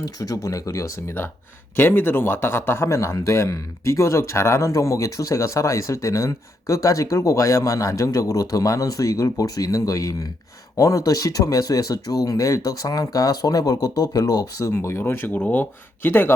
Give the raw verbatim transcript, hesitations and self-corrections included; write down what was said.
주주분의 글이었습니다. 개미들은 왔다 갔다 하면 안 됨. 비교적 잘하는 종목의 추세가 살아있을 때는 끝까지 끌고 가야만 안정적으로 더 많은 수익을 볼 수 있는 거임. 오늘도 시초 매수해서 쭉 내일 떡 상한가 손해볼 것도 별로 없음. 뭐 이런 식으로 기대감.